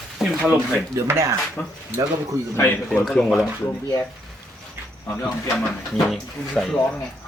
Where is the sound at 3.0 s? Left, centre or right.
Centre.